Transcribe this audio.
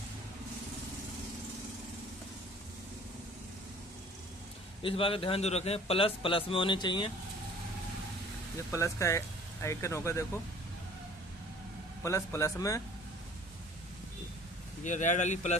इस बात का ध्यान जरूर रखें, प्लस प्लस में होने चाहिए। ये प्लस का आइकन होगा, देखो प्लस प्लस में, ये रेड वाली प्लस।